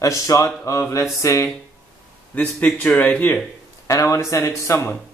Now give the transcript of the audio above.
a shot of, let's say, this picture right here, and I want to send it to someone.